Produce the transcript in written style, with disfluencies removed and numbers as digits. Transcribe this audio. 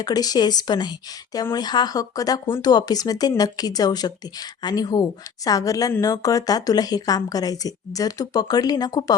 Shares पण आहे, त्यामुळे हा हक्क दाखवून तू ऑफिसमध्ये नक्कीच जाऊ शकते. आणि हो, सागरला न कळता तुला हे काम करायचे. जर तू पकडली ना खूप.